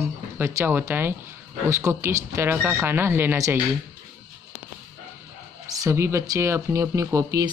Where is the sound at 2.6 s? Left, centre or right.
Right.